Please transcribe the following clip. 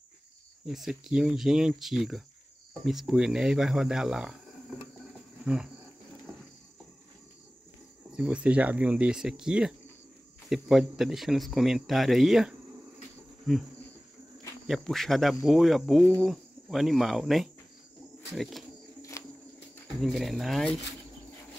Esse aqui é um engenho antigo. Miss Purné vai rodar lá, ó. Se você já viu um desse aqui, você pode estar deixando os comentários aí, ó. E é puxada a boi, a burro, o animal, né? Olha aqui. As engrenagens.